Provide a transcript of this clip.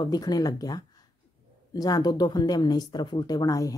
अब दिखने लग गया। जहाँ दो दो फंदे हमने इस तरफ उल्टे बनाए हैं।